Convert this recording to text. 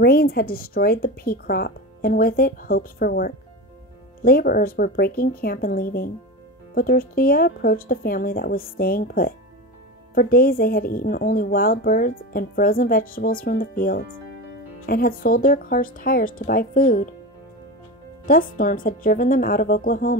Rains had destroyed the pea crop, and with it, hopes for work. Laborers were breaking camp and leaving, but Dorothea approached a family that was staying put. For days they had eaten only wild birds and frozen vegetables from the fields, and had sold their car's tires to buy food. Dust storms had driven them out of Oklahoma.